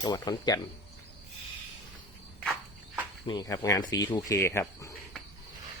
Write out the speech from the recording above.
จังหวัดขอนแก่น นี่ครับงานสี 2K ครับ